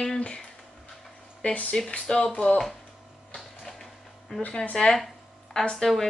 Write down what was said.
This Superstore, but I'm just gonna say Asda way.